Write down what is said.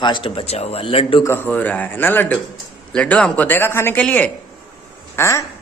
Fast बचा हुआ लड्डू का हो रहा है ना। लड्डू, लड्डू हमको देगा खाने के लिए? हाँ।